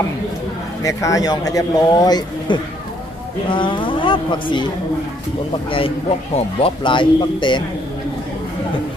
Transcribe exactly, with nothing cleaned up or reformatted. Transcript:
แม่ค้ายองให้เรียบร้อย ป๊าบผักสี ต้นบักใหญ่บวบหอมบวบลายบักแตง